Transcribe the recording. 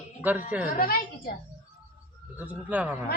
गरज आहे. गरम आहे की चहा? कसं कुठला का?